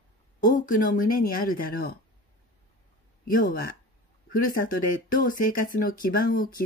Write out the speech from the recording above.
多くの胸にあるだろう。要は、ふるさとでどう生活の基盤を築